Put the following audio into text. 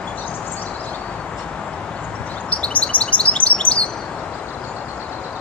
(no speech)